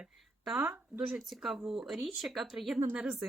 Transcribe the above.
Та дуже цікаву річ, яка приєднана резинкою.